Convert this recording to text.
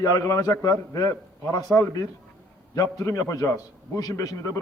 Yargılanacaklar ve parasal bir yaptırım yapacağız. Bu işin peşini de